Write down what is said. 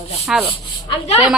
હાલો. આમ જો.